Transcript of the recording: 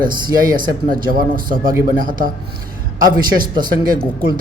સીઆઈએસએફના જવાનો સહભાગી બન્યા હતા. આ વિશેષ પ્રસંગે ગોકુલ.